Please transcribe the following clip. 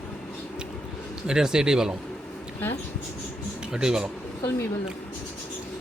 এটার চেয়ে এটাই ভালো। হ্যাঁ। এটাই ভালো। কলমি ভালো।